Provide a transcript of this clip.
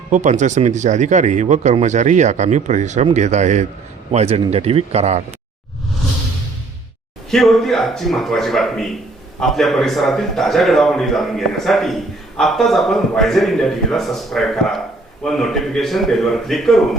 व पंचायत समितीचे अधिकारी व कर्मचारी या कामी परिश्रम घेत आहेत. YZ India TV, Karad. ही होती आजची महत्त्वाची बातमी. आपल्या परिसरातील ताज्या घडामोडी जाणून घेण्यासाठी आत्ताच आपण YZ India टीव्हीला subscribe करा व नोटिफिकेशन बेलवर क्लिक करून.